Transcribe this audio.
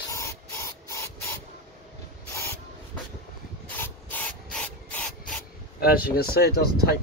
As you can see, it doesn't take